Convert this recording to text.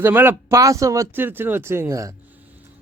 மேலே பாசம் வச்சிருச்சுன்னு வச்சுக்கோங்க.